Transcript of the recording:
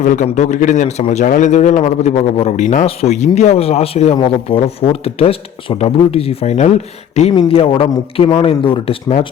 Welcome to Cricket Indian Tamil channel. இந்த வீடியோவில் நம்ம அதை பற்றி பார்க்க போகிறோம் அப்படின்னா, so India vs Australia மோத போகிற fourth test, so WTC final, team இந்தியாவோட முக்கியமான இந்த ஒரு டெஸ்ட் மேட்ச்.